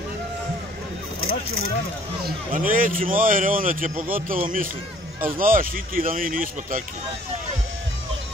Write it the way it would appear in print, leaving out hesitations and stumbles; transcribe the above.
Ma nećemo, ajre, onda će pogotovo mislit. A znaš i ti da mi nismo taki.